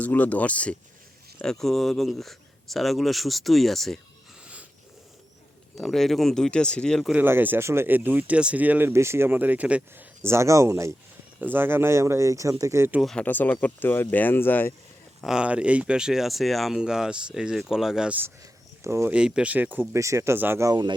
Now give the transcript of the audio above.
গাছগুলো ধরছে এখন এবং চারাগুলো সুস্থই আছে। তো আমরা এরকম দুইটা সিরিয়াল করে লাগাইছি। আসলে এই দুইটা সিরিয়ালের বেশি আমাদের এখানে জায়গাও নাই, জায়গা নাই। আমরা এইখান থেকে একটু হাঁটাচলা করতে হয়, ভ্যান যায়। আর এই পাশে আছে আম গাছ, এই যে কলা গাছ। তো এই পাশে খুব বেশি একটা জায়গাও নাই।